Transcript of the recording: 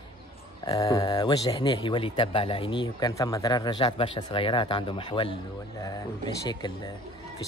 وجهناه يولي يتبع على عينيه، وكان فما ضرر رجعت برشا صغيرات عندهم حول ولا مشاكل. في.